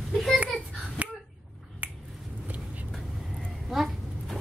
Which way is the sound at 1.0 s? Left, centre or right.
Right.